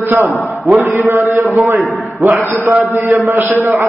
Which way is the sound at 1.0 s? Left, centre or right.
Right.